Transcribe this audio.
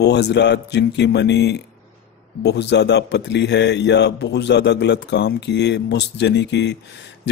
वो हज़रात जिनकी मनी बहुत ज़्यादा पतली है या बहुत ज़्यादा गलत काम किए मुश्तज़नी की।